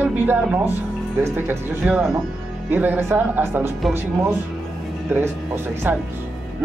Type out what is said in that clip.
Olvidarnos de este ejercicio ciudadano y regresar hasta los próximos 3 o 6 años.